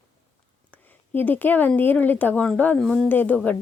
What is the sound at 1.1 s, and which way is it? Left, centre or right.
Speech, left.